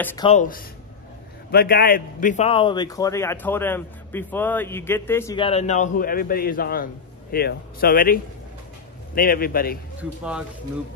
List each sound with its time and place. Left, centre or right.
0.0 s speech: centre
0.3 s a man's voice: left